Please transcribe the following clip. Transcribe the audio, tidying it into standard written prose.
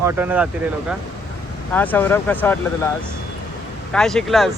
ऑटोने जातील हे लोक. हा सौरभ, कसं वाटलं तुला आज? काय शिकलास?